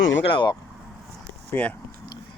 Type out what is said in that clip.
นี่มันกำลังออก นี่ไง